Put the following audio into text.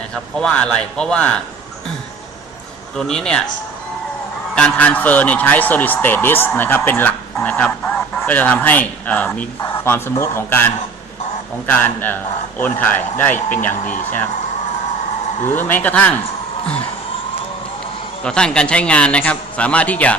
นะครับ เพราะว่าอะไร เพราะว่า ตัวนี้เนี่ย การ transfer เนี่ยใช้ solid state disk นะครับเป็นหลักนะครับ ก็จะทำให้มีความ smooth ของการโอนถ่ายได้เป็นอย่างดีใช่ไหมครับหรือแม้กระทั่งการใช้งานนะครับ สามารถที่จะ